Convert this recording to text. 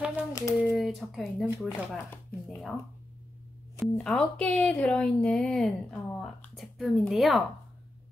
설명들 적혀있는 브로셔가 있네요. 9개 들어있는 제품인데요.